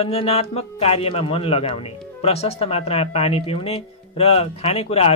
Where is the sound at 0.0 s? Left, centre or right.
Left.